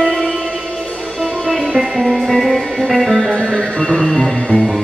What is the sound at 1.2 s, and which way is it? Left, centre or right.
Music, centre.